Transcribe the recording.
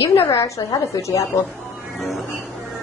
You've never actually had a Fuji apple. No.